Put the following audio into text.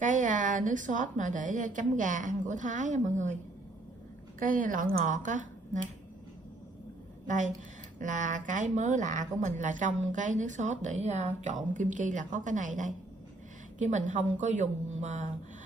Cái nước sốt mà để chấm gà ăn của Thái á mọi người, cái loại ngọt á nè. Đây là cái mới lạ của mình, là trong cái nước sốt để trộn kim chi là có cái này đây, chứ mình không có dùng.